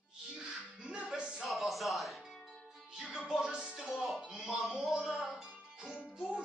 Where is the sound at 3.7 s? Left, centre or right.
Centre.